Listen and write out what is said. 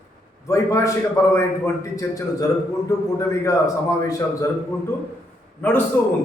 ద్వైపాక్షిక పరమైనటువంటి చర్చలు జరుపుకుంటూ, కూటమిగా సమావేశాలు జరుపుకుంటూ నడుస్తూ ఉంది.